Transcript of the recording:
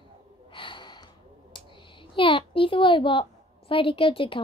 Yeah, he's a robot. Very good to come.